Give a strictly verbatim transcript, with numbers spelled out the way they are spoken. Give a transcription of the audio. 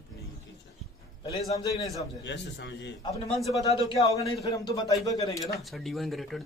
नहीं टीचर। पहले समझे कि नहीं समझे? यस समझे। अपने मन से बता दो क्या होगा, नहीं तो फिर हम तो बताइबे करेंगे ना। Sir D one greater.